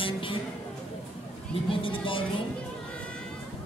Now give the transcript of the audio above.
Team, report to the call room.